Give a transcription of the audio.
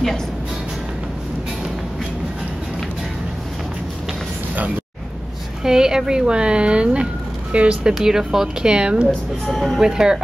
Yes. Hey everyone, here's the beautiful Kim with her